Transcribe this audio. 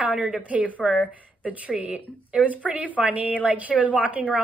Counter to pay for the treat. It was pretty funny. Like, she was walking around.